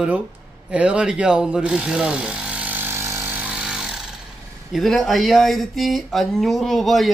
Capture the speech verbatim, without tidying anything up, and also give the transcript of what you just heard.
ഒരു എയർ അടിക്കാവുന്ന ഒരു മെഷീനാണിത്. ഇതിന് അയ്യായിരത്തി അഞ്ഞൂറ് രൂപ.